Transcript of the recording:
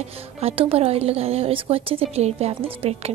हाथों पर ऑयल लगाना है और इसको अच्छे से प्लेट पे आपने स्प्रेड करना।